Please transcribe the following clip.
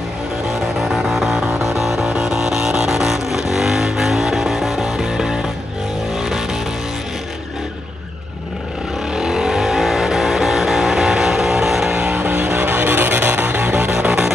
(no speech)